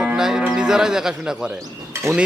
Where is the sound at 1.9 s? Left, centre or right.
Right.